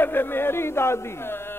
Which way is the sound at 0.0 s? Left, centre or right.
Left.